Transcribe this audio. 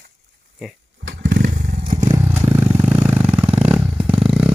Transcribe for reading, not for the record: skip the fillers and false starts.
นี่